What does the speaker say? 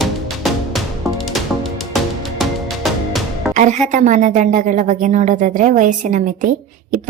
ಅರ್ಹತಾ ಮಾನದಂಡಗಳ ಬಗ್ಗೆ ನೋಡೋದಾದ್ರೆ, ವಯಸ್ಸಿನ ಮಿತಿ.